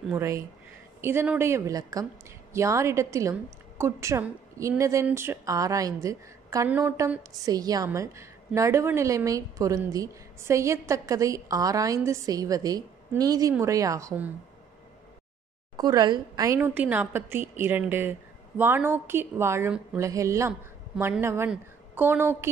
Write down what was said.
முறை. இதனுடைய விளக்கம், யாரிடத்திலும் குற்றம் இன்னதென்று ஆராய்ந்து கண்ணோட்டம் செய்யாமல் நடுவு நிலைமை பொருந்தி செய்யத்தக்கதை ஆராய்ந்து செய்வதே நீதிமுறையாகும். குறள் 542. வானோக்கி வாழும் உலகெல்லாம் மன்னவன் கோனோக்கி.